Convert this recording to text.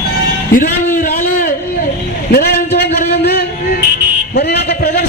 ఈరోజు ఈ ర్యాలీ నిర్వహించడం జరిగింది. మరి యొక్క ప్రదర్శన.